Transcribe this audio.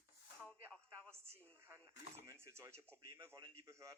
Wir auch daraus ziehen können. Lösungen für solche Probleme wollen die Behörden.